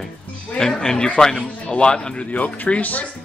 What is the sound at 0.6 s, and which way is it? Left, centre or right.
A man's voice, centre.